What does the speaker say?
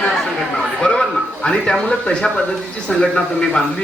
संघटना होती, बरोबर ना? आणि त्यामुळे तशा पद्धतीची संघटना तुम्ही बांधली.